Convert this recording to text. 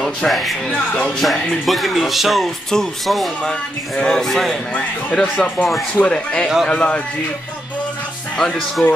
On track. On track. We booking these shows too soon, man. You know what I'm saying? Man. Hit us up on Twitter at LRG_